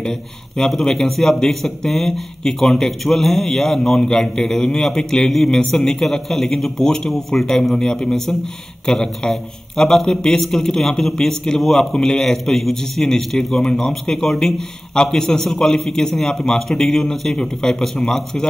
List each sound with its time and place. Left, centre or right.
0.0 s a man's voice: centre